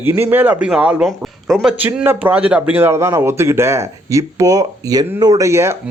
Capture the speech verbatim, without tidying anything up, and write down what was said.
இனிமேல் அப்படிங்கிற ஆல்பம் ரொம்ப சின்ன ப்ராஜெக்ட் அப்படிங்கிறதால தான் நான் ஒத்துக்கிட்டேன். இப்போது என்னுடைய